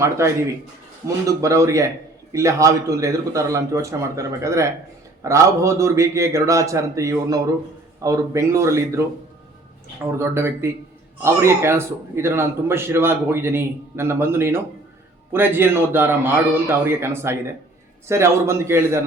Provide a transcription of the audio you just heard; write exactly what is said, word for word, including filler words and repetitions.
ಮಾಡ್ತಾ ಇದ್ದೀವಿ. ಮುಂದಕ್ಕೆ ಬರೋರಿಗೆ ಇಲ್ಲೇ ಹಾವಿತ್ತು ಅಂದರೆ ಎದುರ್ಕೋತಾರಲ್ಲ ಅಂತ ಯೋಚನೆ ಮಾಡ್ತಾ ಇರಬೇಕಾದ್ರೆ, ರಾವ್ ಬಹದ್ದೂರ್ ಬಿ ಕೆ ಗರುಡಾಚಾರ್ ಅಂತ ಈ ಊರಿನವರು, ಅವರು ಬೆಂಗಳೂರಲ್ಲಿ ಇದ್ದರು. ಅವರು ದೊಡ್ಡ ವ್ಯಕ್ತಿ. ಅವರಿಗೆ ಕನಸು, ಇದರ ನಾನು ತುಂಬ ಶಿರವಾಗಿ ಹೋಗಿದ್ದೀನಿ, ನನ್ನ ಬಂದು ನೀನು ಪುನರ್ಜೀರ್ಣೋದ್ಧಾರ ಮಾಡು ಅಂತ ಅವರಿಗೆ ಕನಸಾಗಿದೆ. ಸರಿ, ಅವರು ಬಂದು ಕೇಳಿದ್ದಾರೆ.